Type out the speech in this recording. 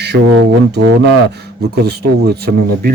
Що вона використовується, ну, на більш